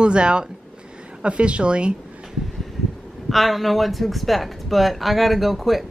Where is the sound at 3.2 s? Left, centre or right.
Centre.